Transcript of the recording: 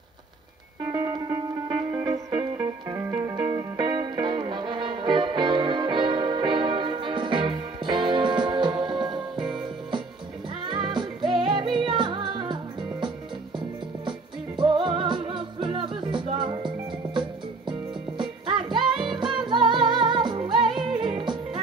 I was very young before most lovers start. I gave my love away.